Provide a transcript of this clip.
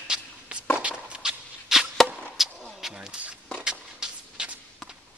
Nice.